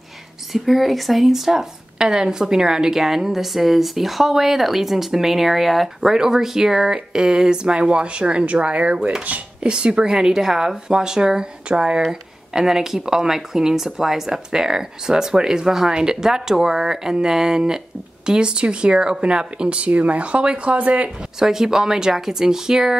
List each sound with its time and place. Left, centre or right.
0.5 s speech: centre
6.1 s speech: centre
12.1 s speech: centre; by 21.1 s right
21.4 s speech: centre